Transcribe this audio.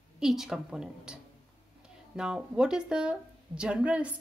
each component. Now, what is the general